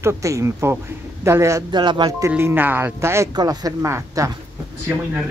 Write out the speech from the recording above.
Tempo dalla Valtellina Alta. Ecco la fermata. Siamo in arrivo.